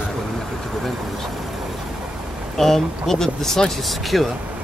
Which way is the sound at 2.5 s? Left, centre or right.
Centre.